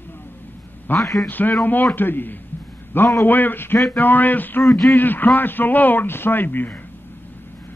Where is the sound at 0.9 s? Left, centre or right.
Left.